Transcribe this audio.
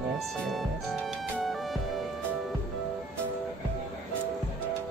Yes.